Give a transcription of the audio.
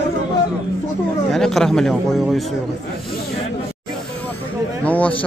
Ya'ni 40 million qo'y yo'g'i yo'g'i. Novvoscha.